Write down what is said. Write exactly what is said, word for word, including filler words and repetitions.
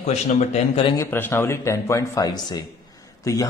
Question number ten करेंगे प्रश्नावली ten point five से। तो यहाँ।